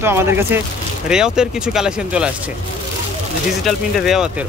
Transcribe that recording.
তো আমাদের কাছে রেওয়াতের কিছু কালেকশন চলে আসছে, ডিজিটাল প্রিন্টের রেওয়াতের।